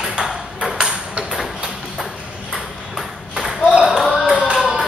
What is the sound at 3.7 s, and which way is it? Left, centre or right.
Ping, right.